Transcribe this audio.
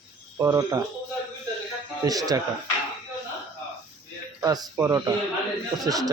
পরোটা 20 টাকা, 5 পরোটা 25 টাকা।